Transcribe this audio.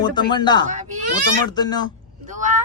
മൂത്തമ്മ ഉണ്ടാ? മൂത്തമ്മ എടുത്തന്നോ?